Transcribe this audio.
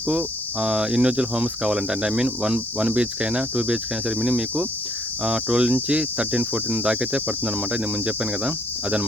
Individual homes కావాలంటే, అంటే I mean 1 BHK అయినా 2 BHK అయినా సరే మినిమం మీకు 12 నుంచి 13, 14 దాకైతే పడుతుంది అనమాట. నేను ముందు చెప్పాను కదా, అదనమాట.